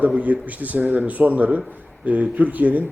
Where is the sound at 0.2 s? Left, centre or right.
Right.